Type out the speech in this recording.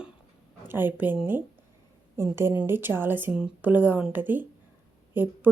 అయిపోయింది. ఇంతేనండి, చాలా సింపుల్గా ఉంటుంది. ఎప్పుడు.